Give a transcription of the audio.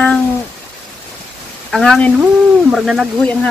Ang hangin, murag na naghuy ang.